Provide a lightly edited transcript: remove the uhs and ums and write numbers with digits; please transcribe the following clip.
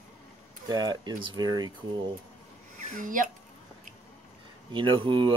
That is very cool. Yep. You know who